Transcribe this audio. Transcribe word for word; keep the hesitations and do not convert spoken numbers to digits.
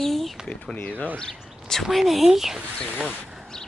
Been twenty years old. twenty? twenty-one.